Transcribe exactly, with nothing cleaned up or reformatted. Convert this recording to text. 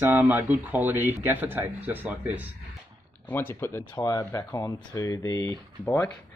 Some uh, good quality gaffer tape, just like this. And once you put the tire back onto the bike,